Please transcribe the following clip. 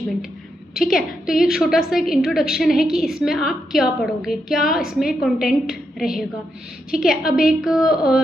ठीक है, तो ये एक छोटा सा एक इंट्रोडक्शन है कि इसमें आप क्या पढ़ोगे, क्या इसमें कंटेंट रहेगा। ठीक है, अब एक।